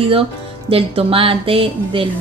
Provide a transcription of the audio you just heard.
Del tomate, del